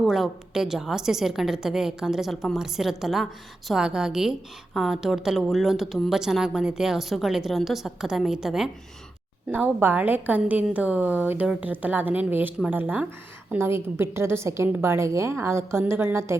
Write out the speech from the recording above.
ಹುಳ ಹುಪ್ಪಟೆ ಜಾಸ್ತಿ ಸೇರ್ಕೊಂಡಿರ್ತವೆ, ಯಾಕಂದರೆ ಸ್ವಲ್ಪ ಮರ್ಸಿರುತ್ತಲ್ಲ. ಸೊ ಹಾಗಾಗಿ ತೋಟದಲ್ಲಿ ಹುಲ್ಲಂತೂ ತುಂಬ ಚೆನ್ನಾಗಿ ಬಂದೈತೆ. ಹಸುಗಳಿದ್ರಂತೂ ಸಖತ್ತಾಗಿ ಮೇಯ್ತವೆ. ನಾವು ಬಾಳೆ ಕಂದಿಂದು ಇದು ಇಟ್ಟಿರುತ್ತಲ್ಲ, ಅದನ್ನೇನು ವೇಸ್ಟ್ ಮಾಡಲ್ಲ. ನಾವೀಗ ಬಿಟ್ಟಿರೋದು ಸೆಕೆಂಡ್ ಬಾಳೆಗೆ ಆ ಕಂದುಗಳನ್ನ.